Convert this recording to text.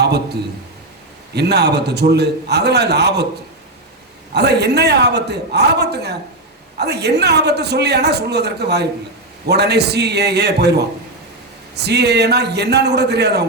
ஆபத்து என்ன ஆபத்து சொல்லு. அதெல்லாம் இல்லை ஆபத்து. அதான் என்ன ஆபத்து? ஆபத்துங்க. அதை என்ன ஆபத்து சொல்லியானா சொல்வதற்கு வாய்ப்பு இல்லை. உடனே சிஏஏ போயிடுவான். சிஏஏனா என்னன்னு கூட தெரியாது.